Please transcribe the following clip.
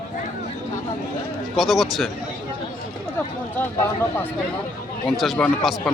কত করছে? 50, 52, 55। 50, 52, 55।